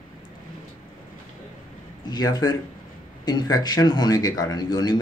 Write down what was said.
या फिर इन्फेक्शन होने के कारण, योनि में।